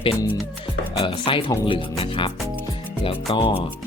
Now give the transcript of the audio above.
เป็น ไส้ทองเหลืองนะครับ แล้วก็